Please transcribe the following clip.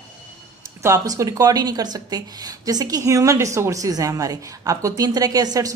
तो आप उसको रिकॉर्ड ही नहीं कर सकते। जैसे कि ह्यूमन रिसोर्सेज हैं हमारे, आपको तीन तरह के एसेट्स।